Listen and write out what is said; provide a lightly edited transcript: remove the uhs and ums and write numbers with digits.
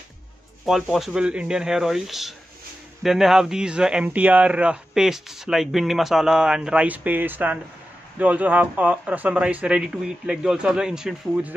All possible Indian hair oils. Then they have these MTR pastes like bhindi masala and rice paste, and they also have rasam rice ready to eat. Like they also have the instant foods.